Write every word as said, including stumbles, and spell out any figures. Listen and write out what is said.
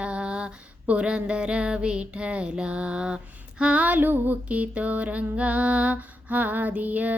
ಪುರಂದರ ವಿಠಲ. ಹಾಲು ಉಕ್ಕಿತೋ ರಂಗ ಹಾದಿಯ.